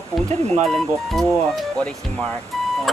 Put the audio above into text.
Unsa di mo ngalan, gwapo? Ko si Mark.